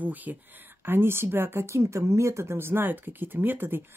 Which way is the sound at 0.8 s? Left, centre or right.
Right.